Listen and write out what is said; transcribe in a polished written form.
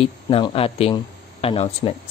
Ng ating announcements.